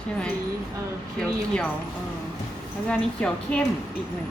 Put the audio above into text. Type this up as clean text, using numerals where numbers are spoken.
ใช่ไหม สีเออ เขียวเขียวเออแล้วก็อันนี้เขียวเข้มอีกหนึ่ง